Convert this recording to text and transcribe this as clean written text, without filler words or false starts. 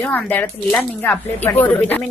அந்த இடத்துல எல்லாம் நீங்க அப்ளை பண்ணி ஒரு விட்டமின்.